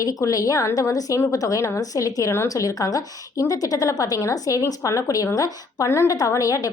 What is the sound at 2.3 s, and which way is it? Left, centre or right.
Speech, left.